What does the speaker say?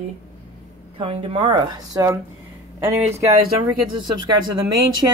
Coming tomorrow. So, anyways, guys, don't forget to subscribe to the main channel.